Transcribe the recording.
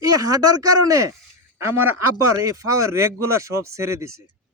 এই হাঁটার কারণে আমার আব্বার এই ফাওয়ার রেকগুলা সব ছেড়ে দিছে।